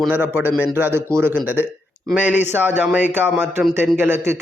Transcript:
உணரப்படும் என்று அது கூறுகின்றது. மெலிசா ஜமைக்கா மற்றும் தென்கிழக்கு.